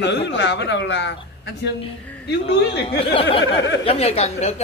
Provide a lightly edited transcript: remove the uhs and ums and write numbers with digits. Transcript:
Nữ là bắt đầu là anh Sơn yếu đuối liền. Giống như cần được.